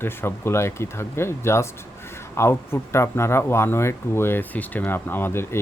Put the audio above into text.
সবগুলো একই থাকবে, জাস্ট আউটপুটটা আপনারা one way two way সিস্টেমে আমাদের এই।